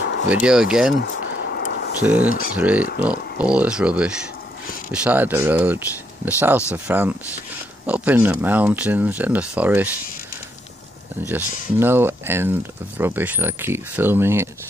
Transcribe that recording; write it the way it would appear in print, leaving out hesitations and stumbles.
Video again. 2, 3, look, all this rubbish beside the roads in the south of France, up in the mountains, in the forest, and just no end of rubbish as I keep filming it.